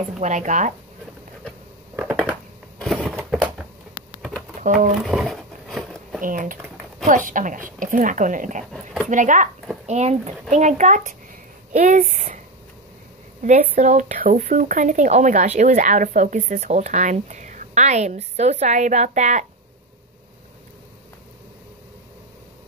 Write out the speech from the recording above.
Of what I got. Pull and push. Oh my gosh, it's not going in. Okay. See what I got? And the thing I got is this little tofu kind of thing. Oh my gosh, it was out of focus this whole time. I am so sorry about that.